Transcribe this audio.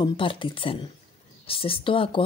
Konpartitzen. Zestoako.